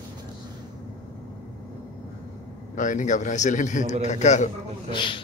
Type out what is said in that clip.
Oh, ini nggak berhasil ini, gagal.